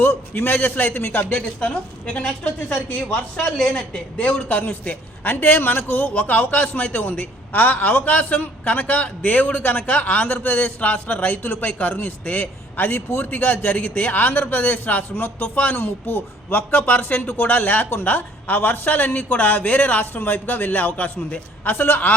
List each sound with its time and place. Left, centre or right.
0.0 s speech: left
1.3 s a woman's voice: left
3.3 s speech: centre
3.8 s a man's voice: left